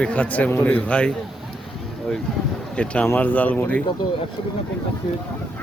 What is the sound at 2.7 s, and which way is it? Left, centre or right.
Speech, left.